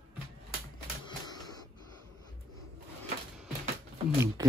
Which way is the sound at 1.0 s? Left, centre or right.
Centre.